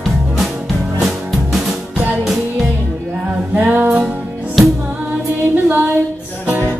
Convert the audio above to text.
Daddy ain't around now to see my name in lights.